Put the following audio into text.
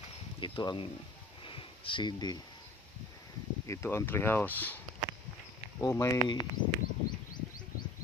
Ito ang CD. Ito ang treehouse. Oh, may.